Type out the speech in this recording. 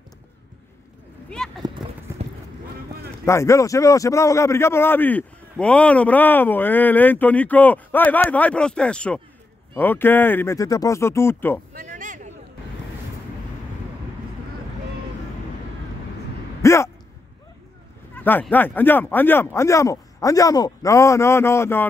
Dai, veloce, veloce, bravo Gabri, Gabri, Gabri. Buono, bravo, lento Nico. Vai, vai, vai per lo stesso. Ok, rimettete a posto tutto. Via! Dai, dai, andiamo, andiamo, andiamo, andiamo. No, no, no, no.